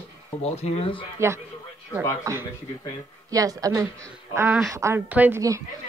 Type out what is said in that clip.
Football team is? Yeah. Spoxy, a Michigan fan? Yes, I mean, I played the game.